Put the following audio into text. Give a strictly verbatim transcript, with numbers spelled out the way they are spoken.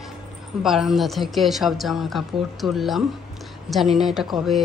বারান্দা থেকে সব জামা কাপড় তুললাম, জানি না এটা কবে।